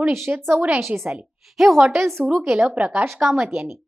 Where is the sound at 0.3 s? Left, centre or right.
Right.